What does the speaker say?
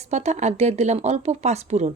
পাতা আর দিয়ে দিলাম অল্প পাঁচফোড়ন।